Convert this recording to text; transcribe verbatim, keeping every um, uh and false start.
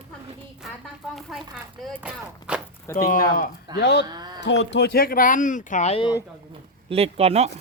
ทำดีๆขาตั้งกล้องค่อยหักเด้อเจ้า ก็ กระติกน้ำ เดี๋ยวโทรโทรเช็คร้านขายเหล็กก่อนเนาะ